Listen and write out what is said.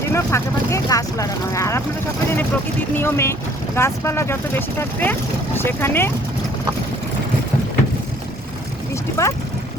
জন্য ফাঁকে ফাঁকে গাছ লাগানো হয়। আর আপনারা সকলে জানেন প্রকৃতির নিয়মে গাছপালা যত বেশি থাকবে সেখানে বৃষ্টিপাত।